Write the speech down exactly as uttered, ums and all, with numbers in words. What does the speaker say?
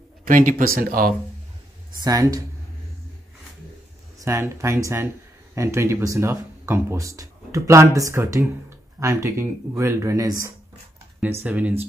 twenty percent of sand, sand, fine sand, and twenty percent of compost. To plant this cutting, I am taking well drainage seven inch.